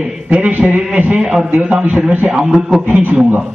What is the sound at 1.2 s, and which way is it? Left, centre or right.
Speech, centre.